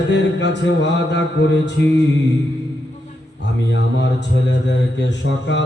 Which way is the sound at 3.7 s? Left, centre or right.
Left.